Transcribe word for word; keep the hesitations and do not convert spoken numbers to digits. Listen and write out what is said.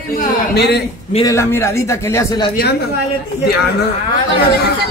Mire, mire la miradita que le hace la Diana. Diana.